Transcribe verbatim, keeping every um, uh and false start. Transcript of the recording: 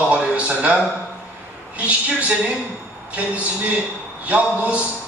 Aleyhi ve sellem, hiç kimsenin kendisini yalnız